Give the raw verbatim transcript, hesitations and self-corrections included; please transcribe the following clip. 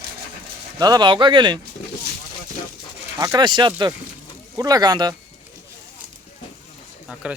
दादा, भाव का गेले? अकराशे शहात्तर. कुठला कांदा? अकराशे.